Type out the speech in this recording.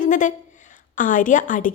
ഇരുന്നത്. ആര്യ.